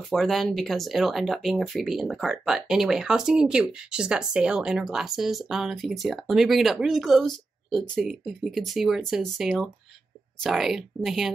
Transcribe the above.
Before then, because it'll end up being a freebie in the cart. But anyway, how stinking cute. She's got sale in her glasses. I don't know if you can see that. Let me bring it up really close. Let's see if you can see where it says sale. Sorry, my hand.